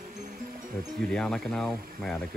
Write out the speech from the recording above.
Het Julianakanaal, maar ja, daar kun